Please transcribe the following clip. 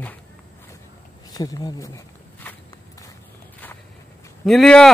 Nyilia.